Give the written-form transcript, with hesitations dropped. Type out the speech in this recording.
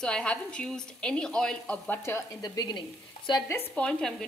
So I haven't used any oil or butter in the beginning. So at this point, I'm going